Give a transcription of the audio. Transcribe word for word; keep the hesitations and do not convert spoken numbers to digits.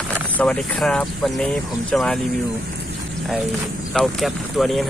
สวัสดีครับ วันนี้ผมจะมารีวิว ไอเตาแก๊สตัวนี้นะ